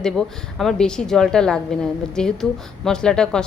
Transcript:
দেবো, আমার বেশি জলটা লাগবে না, যেহেতু মশলাটা কষা।